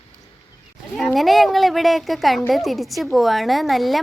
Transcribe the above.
അങ്ങനെ ഞങ്ങൾ ഇവിടെയൊക്കെ കണ്ട് തിരിച്ചു പോവാണ്. നല്ല